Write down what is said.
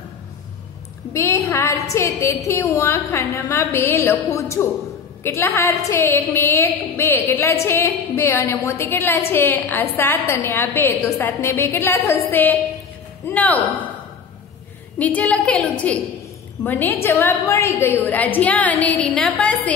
બે હાર છે, તેથી હું આ ખાનામાં 2 લખું છું. કેટલા હાર છે? 1 ને 1 2. કેટલા છે? 2. અને મોતી કેટલા છે? આ 7 અને આ 2, તો 7 ને 2 કેટલા થશે? 9. નીચે લખેલું છે, મને જવાબ મળી ગયો. રાજિયા અને રીના પાસે.